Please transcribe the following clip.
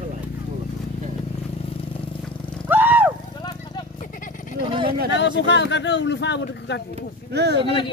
Na buka kata ulu fa kaki.